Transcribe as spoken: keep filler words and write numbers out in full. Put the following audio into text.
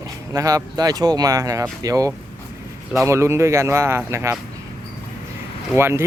นะครับ ได้โชคมานะครับ เดี๋ยว เรามาลุ้นด้วยกันว่านะครับ วันที่